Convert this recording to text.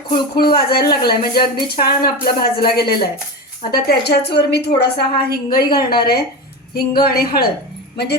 खुळखुळ वाजायला लागलाय, म्हणजे अगदी छान आपला भाजला गेलेला आहे. आता त्याच्याचवर मी थोडासा हा हिंगही घालणार आहे, हिंग आणि हळद, म्हणजे.